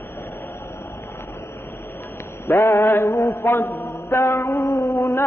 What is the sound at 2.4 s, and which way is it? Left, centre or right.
Mantra, left.